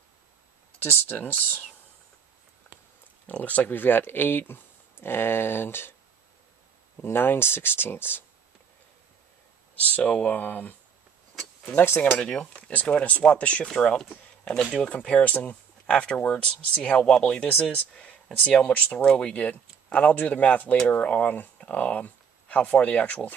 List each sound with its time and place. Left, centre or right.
0.7 s speech: left
3.3 s speech: left
7.0 s speech: left
9.8 s speech: left
12.2 s speech: centre
14.4 s speech: centre
14.9 s speech: left